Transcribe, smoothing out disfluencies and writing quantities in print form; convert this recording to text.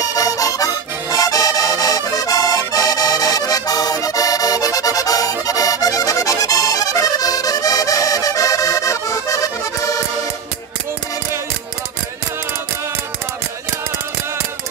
Convidei-os para a velhada.